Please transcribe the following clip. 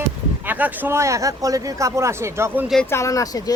এক এক সময় এক এক কোয়ালিটির কাপড় আসে, যখন যেই চালান আসে যে।